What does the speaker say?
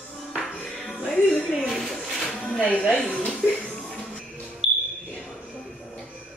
Why are you looking at me? I love you. Yeah.